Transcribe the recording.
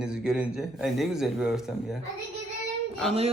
Görünce. Ay ne güzel bir ortam ya. Hadi gidelim. Ana.